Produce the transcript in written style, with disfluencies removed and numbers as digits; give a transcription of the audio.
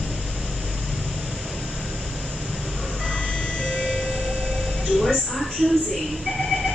Doors are closing.